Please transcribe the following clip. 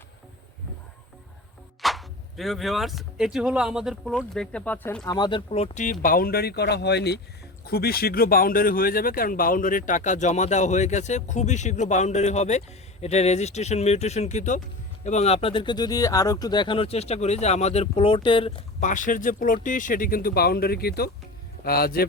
প্রিয় ভিউয়ার্স, এটি হলো আমাদের প্লট। দেখতে পাচ্ছেন আমাদের প্লটটি বাউন্ডারি করা হয়নি, খুবই শীঘ্র বাউন্ডারি হয়ে যাবে, কারণ বাউন্ডারির টাকা জমা দেওয়া হয়ে গেছে। খুবই শীঘ্র বাউন্ডারি হবে। এটা রেজিস্ট্রেশন মিউটেশনকৃত। এবং আপনাদেরকে যদি আরও একটু দেখানোর চেষ্টা করি যে আমাদের প্লটের পাশের যে প্লটটি সেটি কিন্তু বাউন্ডারিকৃত। যে